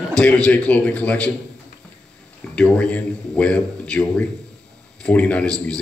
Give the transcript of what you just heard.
Taylor J. Clothing Collection, Dorian Webb Jewelry, 49ers Museum.